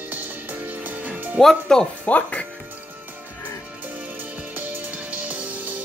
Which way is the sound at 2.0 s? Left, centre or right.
Left.